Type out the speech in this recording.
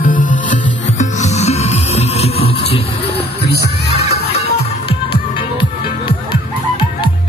Mic check.